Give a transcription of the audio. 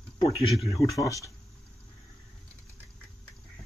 Het potje zit weer goed vast.